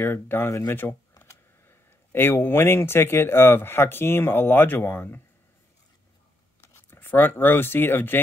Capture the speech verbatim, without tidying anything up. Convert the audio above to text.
Donovan Mitchell. A winning ticket of Hakeem Olajuwon. Front row seat of James.